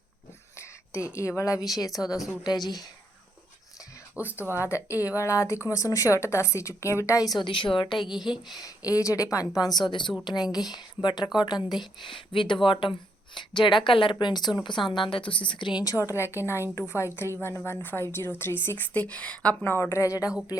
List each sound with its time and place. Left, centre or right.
0.5 s a woman's voice: left
4.1 s speech: right
4.5 s speech: left
7.3 s speech: left
8.1 s speech: centre
8.5 s speech: left
9.6 s speech: left
10.2 s speech: left
15.8 s speech: left
16.1 s a woman's voice: left; by 19.5 s centre
19.6 s speech: left